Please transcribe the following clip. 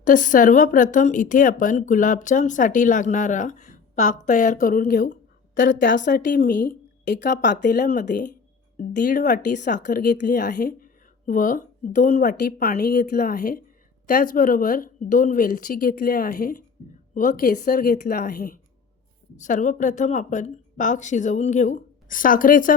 तर सर्वप्रथम इथे आपण गुलाबजामसाठी लागणारा पाक तयार करून घेऊ. तर त्यासाठी मी एका पातेल्यामध्ये 1.5 वाटी साखर घेतली आहे व 2 वाटी पाणी घेतलं आहे. त्याचबरोबर 2 वेलची घेतले आहे व केसर घेतला आहे. सर्वप्रथम आपण पाक शिजवून घेऊ. साखरेचा.